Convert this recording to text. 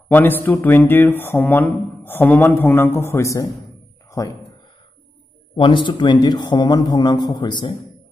1:20ৰ সমমান ভগ্নাংশ হৈছে, হয়, 1:20ৰ সমমান ভগ্নাংশ হৈছে।